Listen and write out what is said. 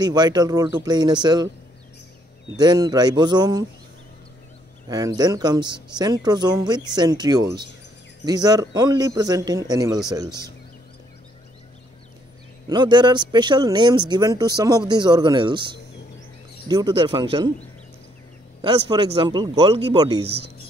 Vital role to play in a cell. Then ribosome, and then comes centrosome with centrioles. These are only present in animal cells. Now there are special names given to some of these organelles due to their function, as for example Golgi bodies.